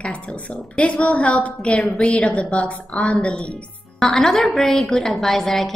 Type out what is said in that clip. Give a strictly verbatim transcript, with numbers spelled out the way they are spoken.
Castile soap. This will help get rid of the bugs on the leaves. Now, another very good advice that I can